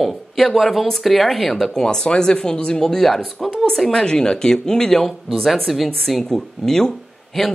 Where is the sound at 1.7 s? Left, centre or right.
Centre.